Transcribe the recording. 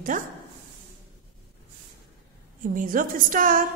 The image of star.